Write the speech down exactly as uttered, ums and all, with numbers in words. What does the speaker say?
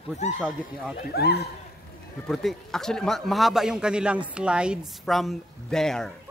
Purting syagit ni ate. Uy. Purting, actually, ma- mahaba yung kanilang slides from there.